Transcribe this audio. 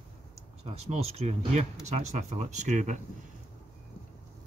So a small screw in here, it's actually a Phillips screw, but